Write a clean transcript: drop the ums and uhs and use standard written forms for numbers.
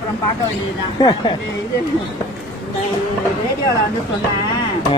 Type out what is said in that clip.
அப்புறம் பார்க்க வேண்டியதுதான். இது ரேடியோவில் வந்து சொன்னேன்.